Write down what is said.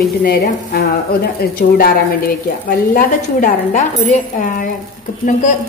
Minute നേരം ഒന്ന് ചൂടാറാൻ വേണ്ടി വെക്കുക. വല്ലാതെ ചൂടാറണ്ട, ഒരു നമുക്ക്.